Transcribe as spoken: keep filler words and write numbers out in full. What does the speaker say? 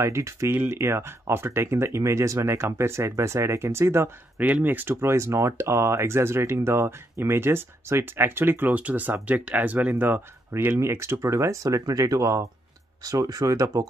I did feel uh, after taking the images, when I compare side by side, I can see the Realme X two Pro is not uh, exaggerating the images. So it's actually close to the subject as well in the Realme X two Pro device. So let me try to uh, show, show you the Poco.